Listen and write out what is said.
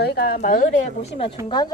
저희가 마을에 보시면 중간.